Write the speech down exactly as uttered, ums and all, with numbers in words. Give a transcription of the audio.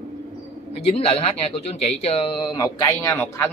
Nó dính lại hết nha cô chú anh chị, chứ một cây nha, một thân.